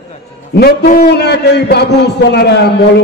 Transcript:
নতুন এক এই বাবু সোনারা।